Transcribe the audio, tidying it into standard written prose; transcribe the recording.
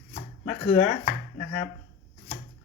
มะเขือนะครับ